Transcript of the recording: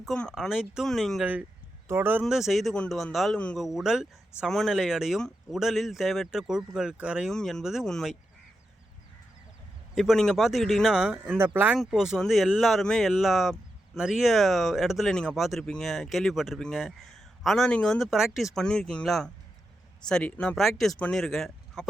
அனைத்தும் நீங்கள் தொடர்ந்து செய்து கொண்டு வந்தால் உங்கள் உடல் சமநிலை அடையும், உடலில் தேவையற்ற கொழுப்புகள் கரையும் என்பது உண்மை. இப்போ நீங்கள் பார்த்துக்கிட்டிங்கன்னா இந்த பிளாங்க் போஸ் வந்து எல்லாருமே நிறைய இடத்துல நீங்கள் பார்த்துருப்பீங்க, கேள்விப்பட்டிருப்பீங்க. ஆனால் நீங்கள் வந்து ப்ராக்டிஸ் பண்ணியிருக்கீங்களா? சரி, நான் ப்ராக்டிஸ் பண்ணியிருக்கேன். அப்போ.